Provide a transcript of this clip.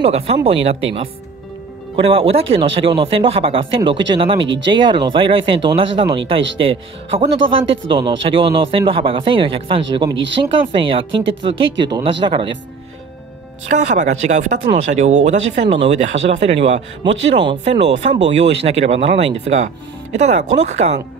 路が3本になっています。これは小田急の車両の線路幅が1067ミリ、JR の在来線と同じなのに対して、箱根登山鉄道の車両の線路幅が1435ミリ、新幹線や近鉄、京急と同じだからです。軌間幅が違う2つの車両を同じ線路の上で走らせるには、もちろん線路を3本用意しなければならないんですが、ただこの区間、